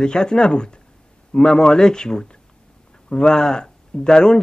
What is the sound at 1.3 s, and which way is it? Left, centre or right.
Speech, centre.